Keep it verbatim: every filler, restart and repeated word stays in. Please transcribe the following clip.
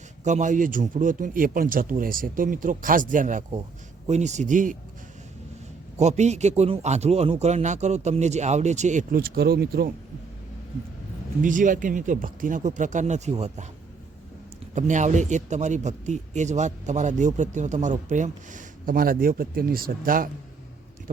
કમાયું જે ઝૂંપડું હતું એ પણ જતું રહેશે. તો મિત્રો, ખાસ ધ્યાન રાખો, કોઈની સીધી કોપી કે કોઈનું આંધળું અનુકરણ ના કરો. તમને જે આવડે છે એટલું જ કરો મિત્રો. બીજી વાત કે મિત્રો, ભક્તિના કોઈ પ્રકાર નથી હોતા. તમને આવડે એ જ તમારી ભક્તિ, એ જ વાત, તમારા દેવ પ્રત્યેનો તમારો પ્રેમ, તમારા દેવ પ્રત્યેની શ્રદ્ધા.